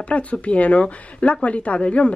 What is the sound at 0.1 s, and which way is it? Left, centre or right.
A woman's voice, left.